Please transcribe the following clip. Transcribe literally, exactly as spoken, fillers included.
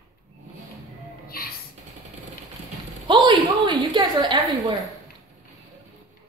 Yes. Holy moly, you guys are everywhere.